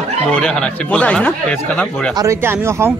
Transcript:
বঢ়িয়া খানা, চিম্পল খানা, ভেজ খানা বঢ়িয়া। আৰু এতিয়া আমিও খাওঁ।